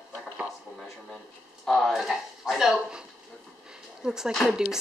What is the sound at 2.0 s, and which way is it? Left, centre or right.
A woman's voice, centre.